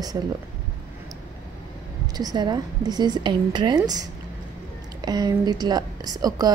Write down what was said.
అసలు. చూసారా, this is entrance. And ఇట్లా ఒక